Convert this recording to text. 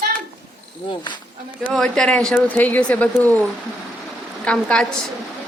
જો અત્યારે શરૂ થઈ ગયું છે બધું કામકાજ.